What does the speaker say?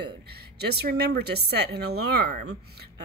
Just remember to set an alarm.